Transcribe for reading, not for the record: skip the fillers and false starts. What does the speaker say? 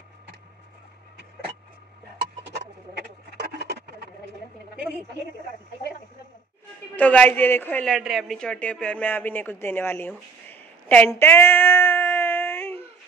तो गाइस ये देखो, ये लड़ रहे हैं अपनी चोटियों पे और मैं अभी इन्हें कुछ देने वाली हूँ। Ten ten.